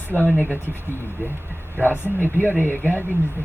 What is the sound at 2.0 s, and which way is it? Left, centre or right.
Speech, left.